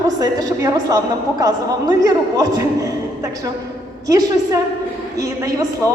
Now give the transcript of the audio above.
Просити, щоб Ярослав нам показував нові роботи. Так що тішуся і даю слово.